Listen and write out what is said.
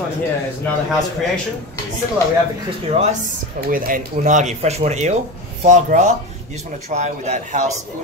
One here is another house creation. Similar, we have the crispy rice with an unagi, freshwater eel, foie gras. You just want to try with that house.